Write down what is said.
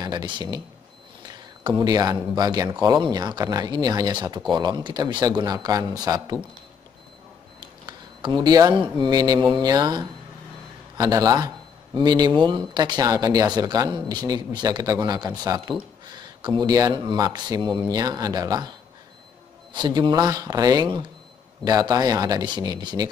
Ada di sini. Kemudian bagian kolomnya, karena ini hanya satu kolom, kita bisa gunakan satu. Kemudian minimumnya adalah minimum teks yang akan dihasilkan. Di sini bisa kita gunakan satu. Kemudian maksimumnya adalah sejumlah range data yang ada di sini. Di sini.